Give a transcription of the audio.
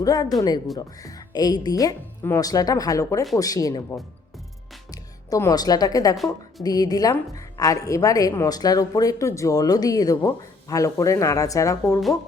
গুঁড়ো আর ধনের গুঁড়ো। এই দিয়ে মশলাটা ভালো করে কষিয়ে নেব। তো মশলাটাকে দেখো দিয়ে দিলাম। আর এবারে মশলার ওপরে একটু জলও দিয়ে দেবো, ভালো করে নাড়াচাড়া করব।